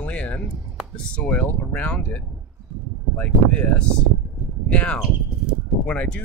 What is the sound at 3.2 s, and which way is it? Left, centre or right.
Speech, centre.